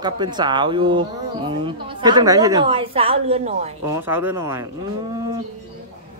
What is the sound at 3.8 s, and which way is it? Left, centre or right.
Speech, centre.